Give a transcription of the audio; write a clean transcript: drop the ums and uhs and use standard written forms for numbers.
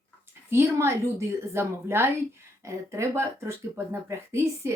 фірма, люди замовляють, треба трошки поднапрягтись.